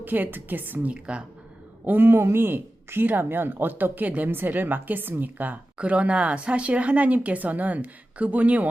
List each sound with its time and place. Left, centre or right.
0.0 s a woman's voice: right
1.8 s a woman's voice: right
5.7 s speech: right